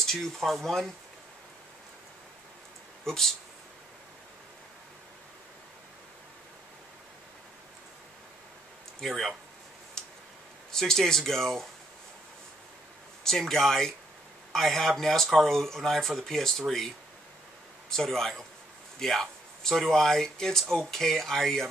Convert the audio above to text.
2 Part 1. Oops. Here we go. 6 days ago, same guy. I have NASCAR 09 for the PS3. So do I. Yeah. So do I. It's okay.